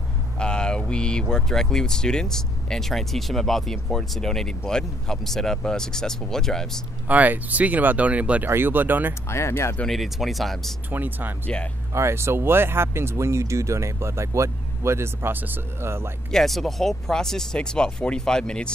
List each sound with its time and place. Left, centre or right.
0.4 s mantra: centre
1.3 s speech: centre
7.1 s speech: right
8.5 s speech: right
9.3 s speech: left
9.8 s speech: centre
10.9 s speech: right
11.4 s speech: centre
11.9 s speech: right
16.3 s speech: centre